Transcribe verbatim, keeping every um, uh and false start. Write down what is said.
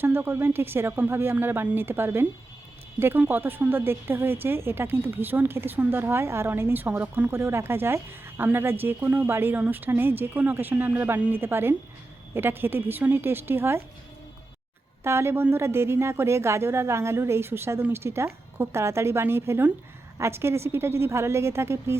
পছন্দ করবেন ঠিক সেরকমভাবেই আপনারা বানিয়ে নিতে পারবেন। দেখুন কত সুন্দর দেখতে হয়েছে। এটা কিন্তু ভীষণ খেতে সুন্দর হয় আর অনেকদিন সংরক্ষণ করেও রাখা যায়। আপনারা যে কোনো বাড়ির অনুষ্ঠানে, যে কোনো অকেশনে আপনারা বানিয়ে নিতে পারেন। এটা খেতে ভীষণই টেস্টি হয়। তাহলে বন্ধুরা, দেরি না করে গাজর আর রাঙালুর এই সুস্বাদু মিষ্টিটা খুব তাড়াতাড়ি বানিয়ে ফেলুন। আজকের রেসিপিটা যদি ভালো লেগে থাকে, প্লিজ।